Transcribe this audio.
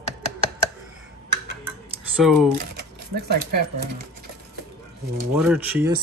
So looks like pepper. Huh? What are chia